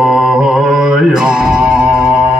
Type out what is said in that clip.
ཡང།